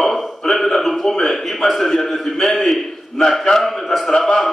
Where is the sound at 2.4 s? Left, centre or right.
Centre.